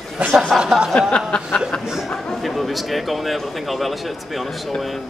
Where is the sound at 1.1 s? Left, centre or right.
Left.